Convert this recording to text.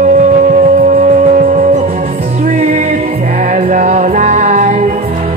Sweet Caroline.